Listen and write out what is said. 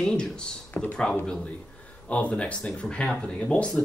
Changes the probability of the next thing from happening. And most of the